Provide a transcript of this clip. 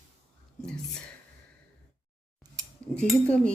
যেহেতু আমি